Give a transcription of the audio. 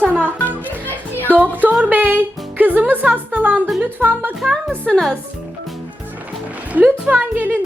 Sana. Doktor bey, kızımız hastalandı. Lütfen bakar mısınız? Lütfen gelin.